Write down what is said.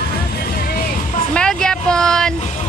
Smile gyapon.